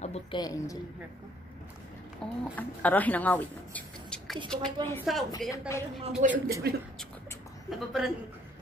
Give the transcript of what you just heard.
Abot kaya, Angel. Oh, aray, nangawit. Kiss ko kahit walang sahod. Kaya talaga mga buhay OFW. Napaparang.